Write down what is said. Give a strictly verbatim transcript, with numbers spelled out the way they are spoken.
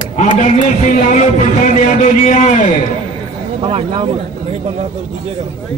आदरणीय श्री लालू प्रसाद यादव जी आए।